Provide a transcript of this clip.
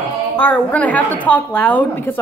Alright, we're gonna have to talk loud because